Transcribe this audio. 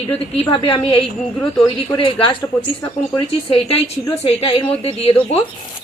ভিডিওতে কীভাবে আমি এইগুলো তৈরি করে এই গাছটা প্রতিস্থাপন করেছি সেইটাই ছিল, সেইটা এর মধ্যে দিয়ে দেবো।